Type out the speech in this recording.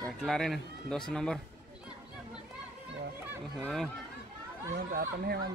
पेटला रे 10 नंबर। ओहो।